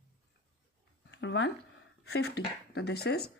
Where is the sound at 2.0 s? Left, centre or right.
Left.